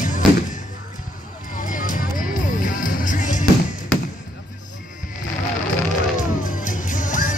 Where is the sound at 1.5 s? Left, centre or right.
Left.